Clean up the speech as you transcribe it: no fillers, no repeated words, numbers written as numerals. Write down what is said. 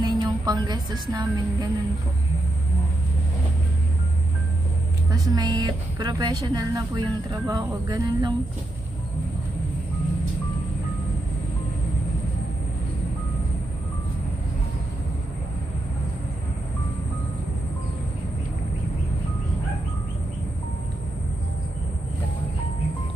Yung panggastos namin, ganun po. Tapos may professional na po yung trabaho ko, ganun lang po.